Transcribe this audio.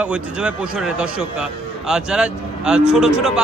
ঐতিহ্যবাহী পশুর দর্শক, যারা ছোট ছোট।